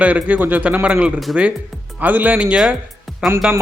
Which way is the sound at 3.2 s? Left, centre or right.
Centre.